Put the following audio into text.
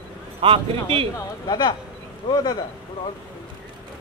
हाँ कृति। दादा, ओ दादा, थोड़ा और।